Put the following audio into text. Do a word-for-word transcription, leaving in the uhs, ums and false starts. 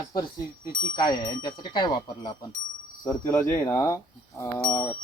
परिस्थिती त्याची काय आहे आणि त्यासाठी काय वापरलं आपण? सर, तिला जे आहे ना अं,